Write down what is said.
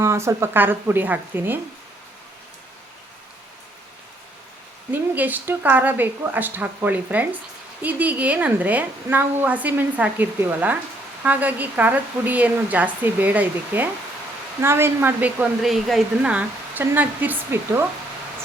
ಸ್ವಲ್ಪ ಖಾರದ ಪುಡಿ ಹಾಕ್ತೀನಿ. ನಿಮ್ಗೆ ಎಷ್ಟು ಖಾರ ಬೇಕು ಅಷ್ಟು ಹಾಕ್ಕೊಳ್ಳಿ ಫ್ರೆಂಡ್ಸ್. ಇದೀಗ ಏನಂದರೆ ನಾವು ಹಸಿಮೆಣಸು ಹಾಕಿರ್ತೀವಲ್ಲ, ಹಾಗಾಗಿ ಖಾರದ ಪುಡಿ ಏನು ಜಾಸ್ತಿ ಬೇಡ ಇದಕ್ಕೆ. ನಾವೇನು ಮಾಡಬೇಕು ಅಂದರೆ ಈಗ ಇದನ್ನು ಚೆನ್ನಾಗಿ ತಿರ್ಸ್ಬಿಟ್ಟು.